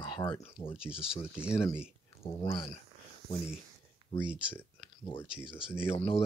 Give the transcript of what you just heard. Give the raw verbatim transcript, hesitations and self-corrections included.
Heart, Lord Jesus, so that the enemy will run when he reads it, Lord Jesus. And he'll know